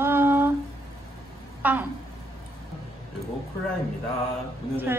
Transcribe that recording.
빵. 그리고 콜라입니다. 오늘은.